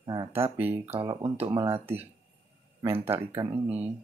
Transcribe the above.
Nah, tapi kalau untuk melatih mental ikan ini,